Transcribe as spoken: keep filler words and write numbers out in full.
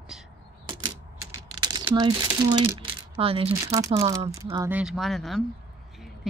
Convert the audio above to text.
Sloth toy. Oh, there's a couple of, oh, there's one of them.